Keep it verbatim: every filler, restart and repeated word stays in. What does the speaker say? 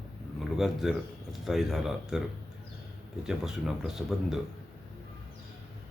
मुलगाच जर आततायी झाला तर त्याच्यापासून आपला संबंध.